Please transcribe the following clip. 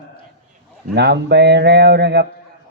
นำไปแล้วนะครับ